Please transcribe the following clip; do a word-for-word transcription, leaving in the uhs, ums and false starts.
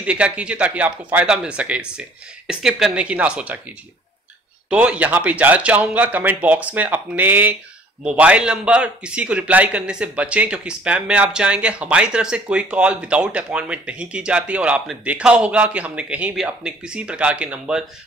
देखा कीजिए ताकि आपको फायदा मिल सके इससे, स्किप करने की ना सोचा कीजिए। तो यहाँ पे इजाजत चाहूंगा, कमेंट बॉक्स में अपने मोबाइल नंबर किसी को रिप्लाई करने से बचें क्योंकि स्पैम में आप जाएंगे। हमारी तरफ से कोई call without appointment नहीं की जाती और आपने देखा होगा कि हमने कहीं भी अपने किसी प्रकार के नंबर।